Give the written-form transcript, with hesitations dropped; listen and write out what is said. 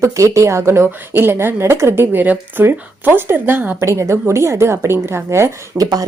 கேட்டே ஆகணும், இல்லைன்னா நடக்கிறதே வேற, ஃபுல் போஸ்டர் தான் அப்படின்னது முடியாது அப்படிங்கிறாங்க. இங்க பாரு.